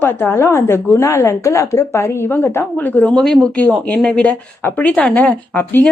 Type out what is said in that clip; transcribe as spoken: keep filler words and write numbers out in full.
பார்த்தாலும் அந்த குணால் அங்கிள் அப்புறம் பரி இவங்க தான் உங்களுக்கு ரொம்பவே முக்கியம் என்னை விட, அப்படித்தானே அப்படிங்கிற.